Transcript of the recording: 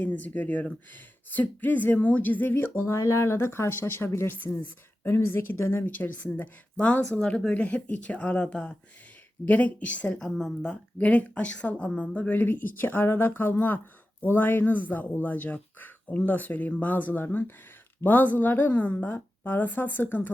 Görüyorum. Sürpriz ve mucizevi olaylarla da karşılaşabilirsiniz önümüzdeki dönem içerisinde. Bazıları böyle hep iki arada, gerek işsel anlamda gerek aşksal anlamda böyle bir iki arada kalma olayınız da olacak. Onu da söyleyeyim bazılarının. Bazılarının da parasal sıkıntı.